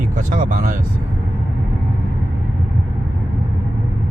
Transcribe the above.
차가 많아졌어요.